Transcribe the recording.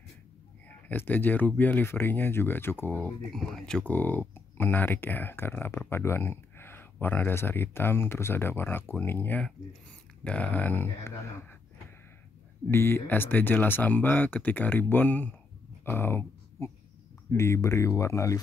STJ Rubia liverynya juga cukup menarik ya, karena perpaduan warna dasar hitam terus ada warna kuningnya. Dan di STJ Lasamba ketika ribbon diberi warna.